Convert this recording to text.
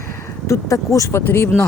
Тут також потрібно.